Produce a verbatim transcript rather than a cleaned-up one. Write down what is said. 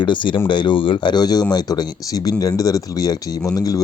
സ്ഥിരം ഡയലോഗുകൾ അരോചകമായി തുടങ്ങി. സിബിൻ രണ്ട് തരത്തിൽ റിയാക്ട് ചെയ്യും. ഒന്നുകിൽ.